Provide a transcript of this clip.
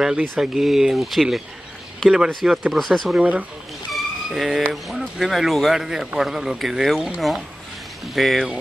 Realiza aquí en Chile. ¿Qué le pareció este proceso primero? Bueno, en primer lugar, de acuerdo a lo que ve uno, ve